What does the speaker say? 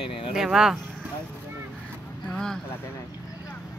Đẹp không? Đúng rồi. Là cái này.